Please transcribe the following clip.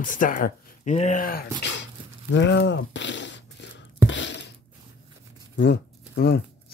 Star. Yeah. Yeah.